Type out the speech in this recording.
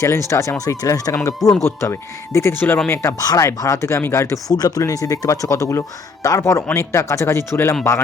চ্যালেঞ্জটা আছে আমার, সেই চ্যালেঞ্জটাকে আমাকে পূরণ করতে হবে। দেখতে চলে এলাম আমি একটা ভাড়ায়, ভাড়া থেকে আমি গাড়িতে ফুলটা তুলে নিয়েছি, দেখতে পাচ্ছ কতগুলো। তারপর অনেকটা কাছাকাছি চলে এলাম বাগান।